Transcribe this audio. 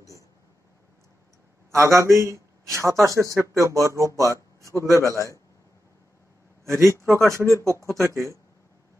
আগামী 27শে সেপ্টেম্বর রোববার সন্ধেবেলায় ঋক প্রকাশনীর পক্ষ থেকে।